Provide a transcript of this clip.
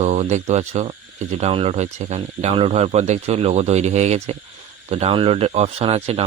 তো দেখতে পাচ্ছ কিছু ডাউনলোড হচ্ছে এখানে। ডাউনলোড হওয়ার পর দেখছো লোগো তৈরি হয়ে গেছে। তো ডাউনলোডের অপশান আছে।